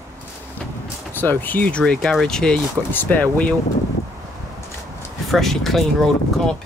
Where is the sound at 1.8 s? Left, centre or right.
Centre.